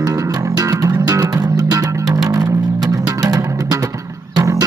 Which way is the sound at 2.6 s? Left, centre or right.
Right.